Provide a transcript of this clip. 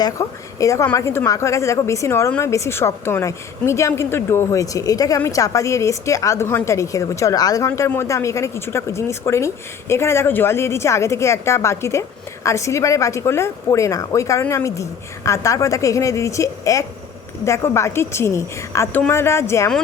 দেখো, এই দেখো আমার কিন্তু মাখা হয়ে গেছে। দেখো বেশি নরম নয়, বেশি শক্তও নয়, মিডিয়াম কিন্তু ডো হয়েছে। এটাকে আমি চাপা দিয়ে রেস্টে আধ ঘন্টা রেখে দেবো। চলো আধ ঘন্টার মধ্যে আমি এখানে কিছুটা জিনিস করে নিই। এখানে দেখো জল দিয়ে দিচ্ছি আগে থেকে একটা বাটিতে, আর সিলিভারের বাটি করলে পড়ে না, ওই কারণে আমি দিই। আর তারপর দেখো এখানে দিয়ে দিচ্ছি এক দেখো বাটি চিনি। আর তোমরা যেমন